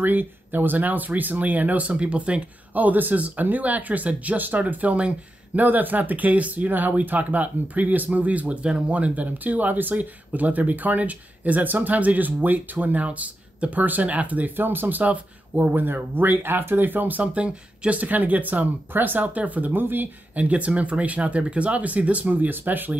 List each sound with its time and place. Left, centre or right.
0.0 s speech: right
20.3 s speech: right